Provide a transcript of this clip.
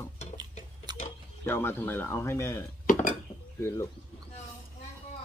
จะเอามาทำไมล่ะ เอาให้แม่ คืนลูก